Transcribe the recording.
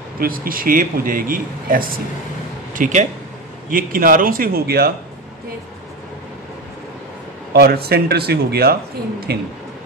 तो इसकी शेप हो जाएगी ऐसी, ठीक है। ये किनारों से हो गया और सेंटर से हो गया थिन।